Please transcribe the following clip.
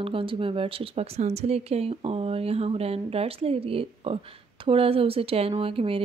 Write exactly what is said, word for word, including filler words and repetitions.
कौन सी मैं बेडशीट्स पाकिस्तान से लेके आई हूँ। और यहाँ हुरैन राइट्स ले रही है और थोड़ा सा उसे चैन हुआ कि मेरे।